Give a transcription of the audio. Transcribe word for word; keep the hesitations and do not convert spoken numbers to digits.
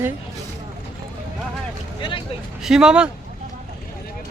ही मामा.